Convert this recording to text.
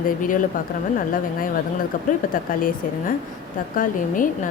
இந்த வீடியோவில் பார்க்குற மாதிரி நல்லா வெங்காயம் வதங்கினதுக்கப்புறம் இப்போ தக்காளியை சேருங்க. தக்காளியுமே.